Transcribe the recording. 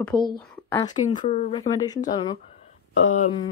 A poll asking for recommendations, I don't know.